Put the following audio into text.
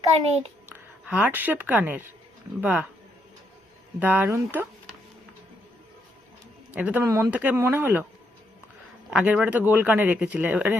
কানের। Heart shape কানের, বাহ দারুণ তো। এটা তোমার মন থেকে মনে হলো? আগের বারে তো গোল কানে রেখেছিলে, এবারে।